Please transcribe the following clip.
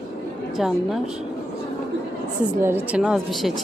Canlar, sizler için az bir şey.